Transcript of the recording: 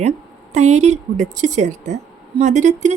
തൈരിൽ ഉടച്ചു ചേർത്ത് മധുരത്തിന്.